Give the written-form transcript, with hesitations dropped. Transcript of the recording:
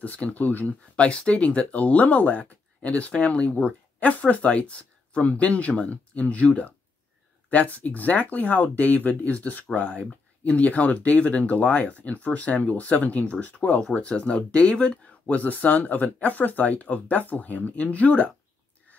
This conclusion by stating that Elimelech and his family were Ephrathites from Benjamin in Judah. That's exactly how David is described in the account of David and Goliath in 1 Samuel 17, verse 12, where it says, "Now David was the son of an Ephrathite of Bethlehem in Judah."